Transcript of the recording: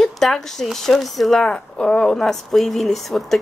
И также еще взяла, у нас появились вот такие.